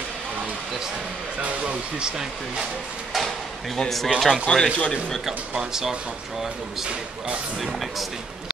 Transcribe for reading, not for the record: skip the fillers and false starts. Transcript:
That's how it rolls. His stag do. He wants to get drunk already. I'm going to join him for a couple of pints, so I can't drive, obviously. I have to do the next thing.